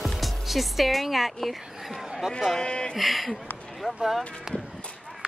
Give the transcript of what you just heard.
She's staring at you. Bye-bye. Bye-bye.